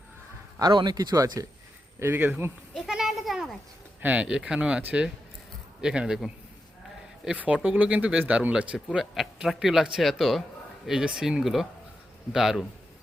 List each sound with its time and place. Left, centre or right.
0.6 s speech: right
2.0 s speech: right
2.8 s a sound: centre
4.0 s speech: centre
5.8 s a man's voice: centre